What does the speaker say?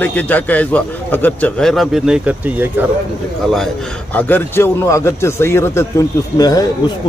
लेके जाके ऐसा अगरचे गैरा भी नहीं करते, ये क्या मुझे काला है। अगरचे उन्होंने अगरचे सही रहते क्योंकि उसमें है उसको।